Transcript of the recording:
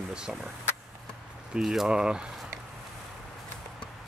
This summer. The